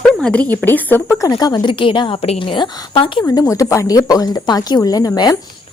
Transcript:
மாதிரி இப்படி சிவப்பு கணக்காக வந்திருக்கேடா அப்படின்னு பாக்கி வந்து முத்துப்பாண்டிய புகழ்ந்து பாக்கி உள்ள நம்ம.